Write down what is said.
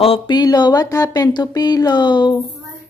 Oh, Pilo, what happened to Pilo?